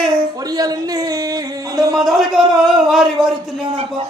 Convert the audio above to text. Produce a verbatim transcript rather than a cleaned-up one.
பொரியல்னு அந்த மதாளுக்காரன் வாரி வாரி தின்னானப்பா.